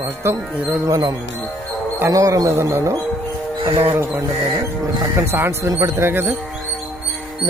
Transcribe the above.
స్వాగతం. ఈరోజు మనం అన్నవరం మీద ఉన్నాను. అన్నవరం కొండ మీద. మీ పక్కన సాంగ్స్ వినపడుతున్నాయి కదా.